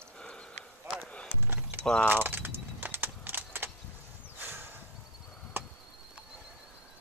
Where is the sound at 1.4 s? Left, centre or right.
Right.